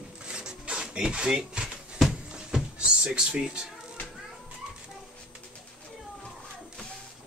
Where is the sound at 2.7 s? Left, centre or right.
Centre.